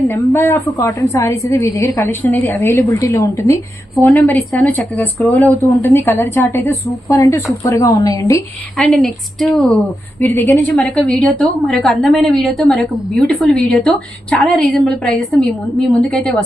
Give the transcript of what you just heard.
Number of cotton saris అయితే వీరి దగ్గర కలెక్షన్ అనేది అవైలబిలిటీలో ఉంటుంది. ఫోన్ నెంబర్ ఇస్తాను, చక్కగా స్క్రోల్ అవుతూ ఉంటుంది. కలర్ చార్ట్ అయితే సూపర్ అంటే సూపర్ గా ఉన్నాయండి. అండ్ నెక్స్ట్ వీరి దగ్గర నుంచి మరొక వీడియోతో, మరొక అందమైన వీడియోతో, మరొక బ్యూటిఫుల్ వీడియోతో, చాలా రీజనబుల్ ప్రైజెస్ మీ ముందుకైతే.